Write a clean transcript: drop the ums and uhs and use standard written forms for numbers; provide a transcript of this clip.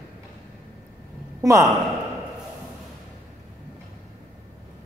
Come on.